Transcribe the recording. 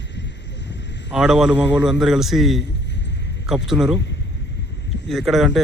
ఆడవాళ్ళు మగవాళ్ళు అందరు కలిసి కప్పుతున్నారు. ఇది ఎక్కడంటే.